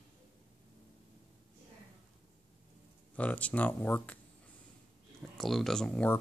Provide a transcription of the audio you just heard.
But it's not work. The glue doesn't work.